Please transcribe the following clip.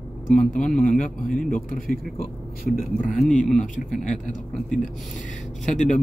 Teman-teman menganggap, ah, ini Dokter Fikri kok sudah berani menafsirkan ayat-ayat Al-Quran. Tidak, saya tidak.